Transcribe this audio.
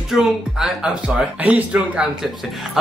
Drunk, I'm sorry. He's drunk, I'm tipsy.